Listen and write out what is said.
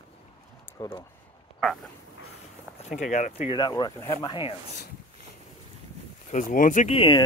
Hold on. All right. I think I got it figured out where I can have my hands. Because once again,